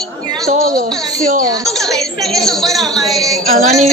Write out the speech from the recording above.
Todo, sí. Nunca pensé que eso fuera. Anani.